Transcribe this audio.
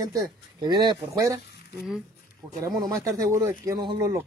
Gente que viene de por fuera. Porque queremos nomás estar seguros de quiénes son los locales.